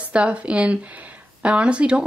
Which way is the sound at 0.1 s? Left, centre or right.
Centre.